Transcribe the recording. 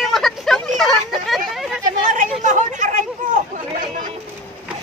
Sa mga rayumahon, aray ko.